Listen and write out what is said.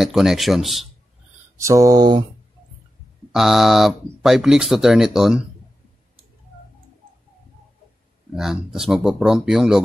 Connections. So, 5 clicks to turn it on. Ayan. Tapos magpo-prompt yung logo.